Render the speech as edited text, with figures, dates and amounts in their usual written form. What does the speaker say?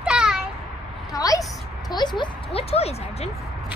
Toys? Toys? What toys, Arjun?